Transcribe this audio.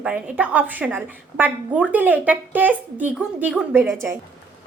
পারেন, এটা optional, but গুড় দিলে এটা টেস্ট দ্বিগুণ দ্বিগুণ বেড়ে যায়।